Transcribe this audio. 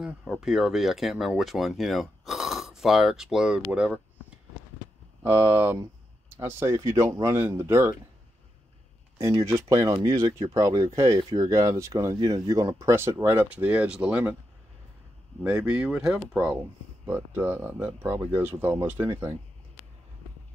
Or PRV, I can't remember which one, you know, fire, explode, whatever. I'd say if you don't run it in the dirt and you're just playing on music, you're probably okay. If you're a guy that's going to, you know, you're going to press it right up to the edge of the limit, maybe you would have a problem. But that probably goes with almost anything.